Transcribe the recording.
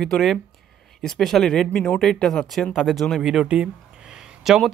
ভিতরে specially Redmi Note 8টা চাচ্ছেন তাদের জন্য ভিডিওটি। চমৎকার।